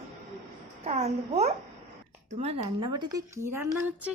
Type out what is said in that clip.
কাঁদবো। তোমার রান্নাবাটিতে কি রান্না হচ্ছে?